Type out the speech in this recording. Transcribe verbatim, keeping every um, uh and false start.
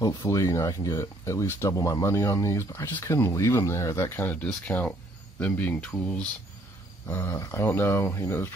Hopefully, you know, I can get at least double my money on these, but I just couldn't leave them there at that kind of discount, them being tools. Uh, I don't know, you know, it's